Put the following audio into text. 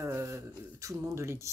Tout le monde de l'édition.